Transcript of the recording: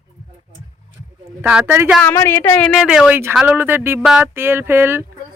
তাড়াতাড়ি যা, আমার এটা এনে দে, ওই ঝাল হলুদের ডিব্বা, তেল ফেল।